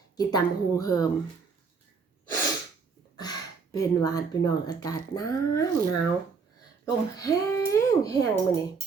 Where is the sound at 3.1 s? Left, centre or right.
Centre.